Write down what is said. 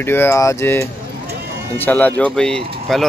Video है आज इंशाल्लाह जो भी पहलो।